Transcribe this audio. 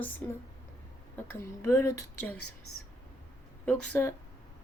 Bakın, böyle tutacaksınız. Yoksa.